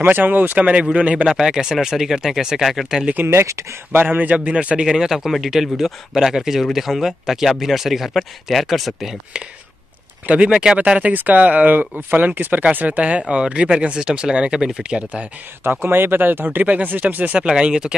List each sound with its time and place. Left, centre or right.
0.0 s speech: right
1.2 s speech: centre
3.3 s speech: right
3.9 s speech: right
4.3 s speech: right
4.8 s speech: centre
10.2 s speech: right
15.6 s speech: right
17.4 s speech: centre